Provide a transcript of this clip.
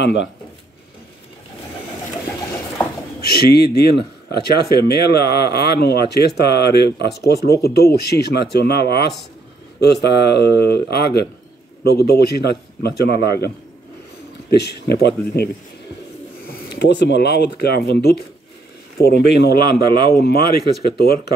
Olanda. Și din acea femelă, anul acesta a scos locul 25 național AS, ăsta, Agen, locul 25 național Agen. Deci, nepoată din Evi. Pot să mă laud că am vândut porumbei în Olanda la un mare crescător.